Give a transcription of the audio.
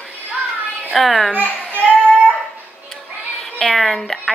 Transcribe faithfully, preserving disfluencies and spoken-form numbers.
Um, and I